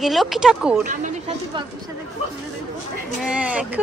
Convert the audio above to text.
লক্ষ্মী ঠাকুর। হ্যাঁ।